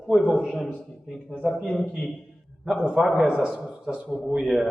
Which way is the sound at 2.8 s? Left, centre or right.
Centre.